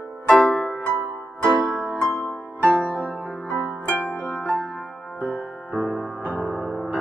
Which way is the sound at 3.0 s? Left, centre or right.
Centre.